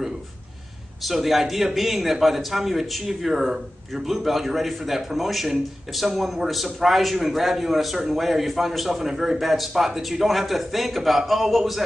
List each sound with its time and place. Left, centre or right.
1.0 s a man's voice: centre